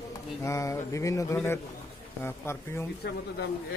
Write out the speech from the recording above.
বিভিন্ন ধরনের পারফিউম।